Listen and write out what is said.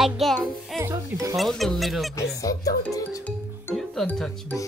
Again. Just pause a little bit. I said don't touch me. You don't touch me.